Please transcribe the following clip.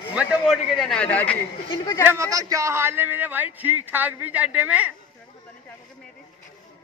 मैं तो वोट के देना था जी। इनको ये मका क्या हाल है मेरे भाई, ठीक ठाक भी जाडे में।